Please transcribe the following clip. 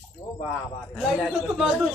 ও বাবা রে। লাইটে তো মাছ।